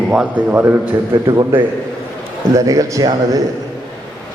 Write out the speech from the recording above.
வாழ்த்தை வரவேற்று பெற்றுக்கொண்டு இந்த நிகழ்ச்சியானது.